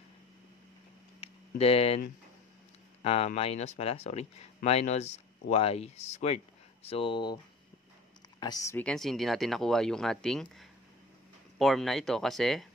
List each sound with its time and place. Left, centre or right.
1.2 s a sound: left
3.0 s speech: left
8.4 s speech: centre